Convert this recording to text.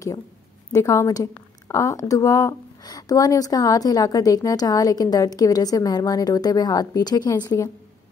दिखाओ मुझे। आ दुआ। दुआ ने उसका हाथ हिलाकर देखना चाहा, लेकिन दर्द की वजह से मेहरमा ने रोते हुए हाथ पीछे खींच लिया।